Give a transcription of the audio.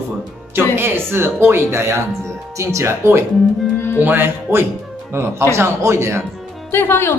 服，就哎是 oi 的样子，听起来 oi，我们 oi，好像 oi 的样子。对方有。